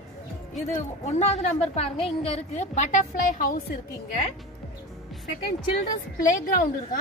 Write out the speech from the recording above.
இது 1வது நம்பர் பாருங்க, இங்க இருக்கு பட்டர்ஃப்ளை ஹவுஸ் இருக்கு இங்க. Second children's play ground இருக்கு.